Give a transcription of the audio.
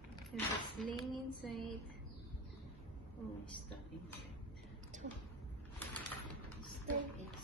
There's a sling inside. Oh, stuff inside. Stuff inside.